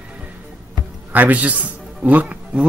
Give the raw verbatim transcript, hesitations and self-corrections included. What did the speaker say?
I was just look.